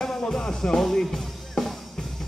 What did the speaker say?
Malo da se oli.